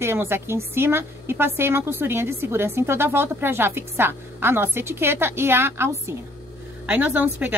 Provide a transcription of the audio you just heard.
Temos aqui em cima e passei uma costurinha de segurança em toda a volta pra já fixar a nossa etiqueta e a alcinha. Aí, nós vamos pegar